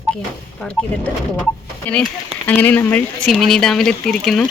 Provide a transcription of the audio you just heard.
Park ചെയ്തിട്ട് പോവാം. അങ്ങനെ നമ്മൾ ചിമ്മിനി ഡാമിലെത്തിയിരിക്കുന്നു.